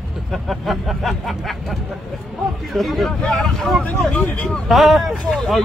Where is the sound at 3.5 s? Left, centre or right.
Centre.